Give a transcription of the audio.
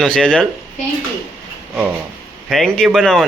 સેજલ? ફેંકી. ઓ, ફેંકી બનાવવાની.